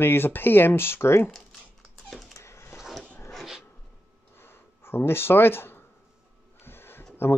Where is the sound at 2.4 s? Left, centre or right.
Left.